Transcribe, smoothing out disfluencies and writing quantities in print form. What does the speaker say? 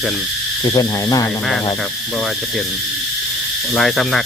เพิ่น ที่เพิ่นใหายมา ให้มา นะครับ นะครับบ่ว่าจะเป็น หลายสำนัก